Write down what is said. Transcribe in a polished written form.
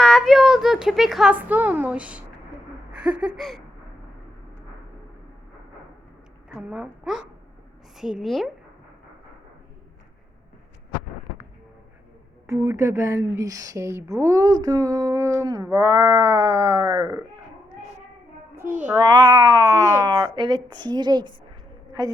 Mavi oldu. Köpek hasta olmuş. Tamam. Hah, Selim. Burada ben bir şey buldum. Var. T. Rar. Evet, T-Rex. Hadi.